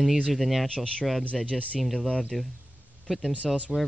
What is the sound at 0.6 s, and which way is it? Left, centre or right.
Speech, left.